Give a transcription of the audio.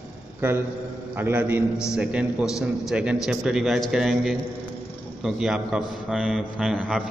कल अगला दिन second question, second chapter revise कराएंगे, क्योंकि आपका हाफ।